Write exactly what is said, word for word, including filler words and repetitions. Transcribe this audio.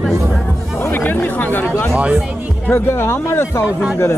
Նորիկ էլ մի խանգարի, դու արի։ Այո։ Չէ, համարը սա ուզում գրեմ։